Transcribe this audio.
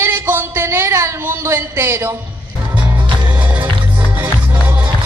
Quiere contener al mundo entero.